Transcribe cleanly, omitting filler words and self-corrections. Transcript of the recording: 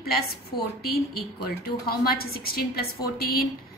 Plus 14 equal to how much? 16 plus 14?